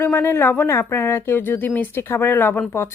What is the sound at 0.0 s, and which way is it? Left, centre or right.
Speech, left.